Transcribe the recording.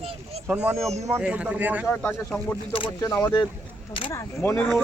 সম্মানীয় বিমান সর্দার মহাশয়, তাকে সংবর্ধিত করছেন আমাদের মনিরুল।